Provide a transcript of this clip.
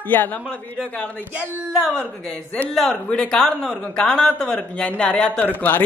നമ്മളെ വീഡിയോ കാണുന്ന എല്ലാവർക്കും ഗൈസ്, എല്ലാവർക്കും, വീഡിയോ കാണുന്നവർക്കും കാണാത്തവർക്കും ഞാൻ എന്നെ അറിയാത്തവർക്കും.